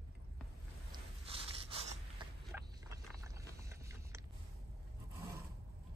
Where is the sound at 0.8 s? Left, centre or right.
Centre.